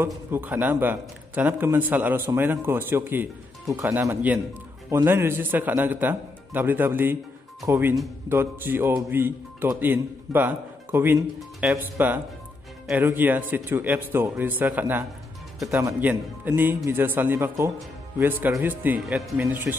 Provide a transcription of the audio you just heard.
Book ka·na ba janapgimin sal aro somairangko seoke book ka·na man·gen. Online register ka·na gita www.cowin.gov.in ba CoWIN apps ba Aarogya Setu apps-o register ka·na gita man·gen ine mija salni bako West Garo Hills-ni Administration.